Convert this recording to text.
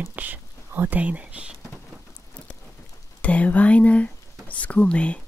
French or Danish. Det reiner skumme.